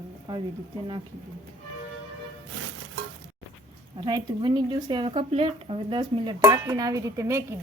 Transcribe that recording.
આવી રીતે નાખી દઈએ. રાયતું બની ગયું છે હવે કપલેટ. હવે 10 મિનિટ ઢાંકીને આવી રીતે મેકી.